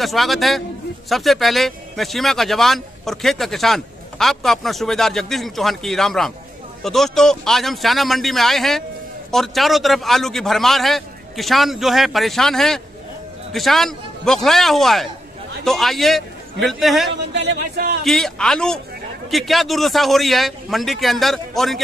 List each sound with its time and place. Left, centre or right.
0.0 s a man's voice: centre
17.3 s speech: right
18.0 s a man's voice: centre